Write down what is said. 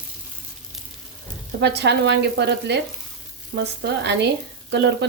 तर पहा, छान वांगे परतले मस्त आणि कलर पण.